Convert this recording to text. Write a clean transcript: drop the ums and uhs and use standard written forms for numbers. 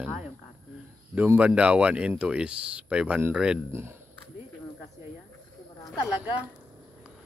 Ah, yung cutting. Doon banda 1 into is 500. Hindi, di mo kasya yan. Kasi marami. Talaga.